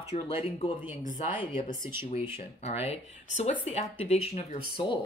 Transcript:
You're letting go of the anxiety of a situation, all right? So what's the activation of your soul?